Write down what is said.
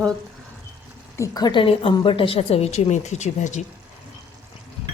तिखट आणि आंबट अशा चवीची मेथीची भाजी.